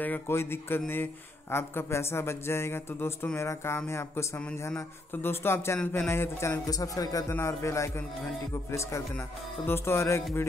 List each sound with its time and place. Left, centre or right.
0.3 s speech: left
6.7 s speech: left
7.3 s speech: left
9.7 s speech: left